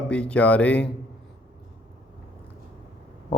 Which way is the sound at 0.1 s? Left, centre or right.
Centre.